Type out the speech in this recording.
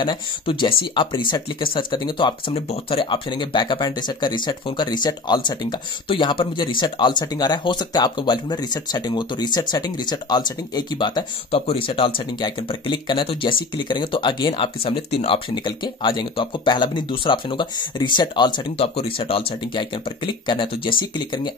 करना है। तो जैसे ही आप रीसेट लिख के सर्च कर देंगे तो आपके सामने बहुत सारे ऑप्शन आएंगे, backup and reset का, रीसेट फोन का, reset all setting का। तो यहाँ पर मुझे reset all setting आ रहा है, हो सकता है आपके मोबाइल फोन में रीसेट सेटिंग हो, तो reset setting, reset all setting एक ही बात है। तो आपको reset all setting के आइकन पर क्लिक करना है। तो जैसे ही क्लिक करेंगे तो अगेन आपके सामने तीन ऑप्शन निकल के आ जाएंगे। तो आपको पहला भी नहीं दूसरा ऑप्शन होगा reset all setting, तो आपको reset all setting के आइकन पर क्लिक करना है। तो जैसे ही क्लिक करेंगे।